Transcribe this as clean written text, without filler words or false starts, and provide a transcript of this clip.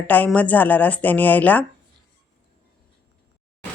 टाईमच झाला रस्त्याने यायला.